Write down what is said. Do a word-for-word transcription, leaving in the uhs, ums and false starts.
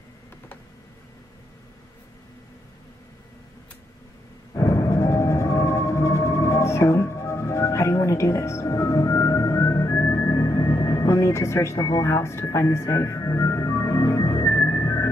So, how do you want to do this? We'll need to search the whole house to find the safe.